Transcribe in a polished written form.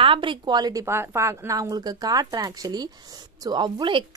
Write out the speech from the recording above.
Fabric quality நான் உங்களுக்கு காட்டுறேன் ஆக்சுவலி. ஸோ அவ்வளோ.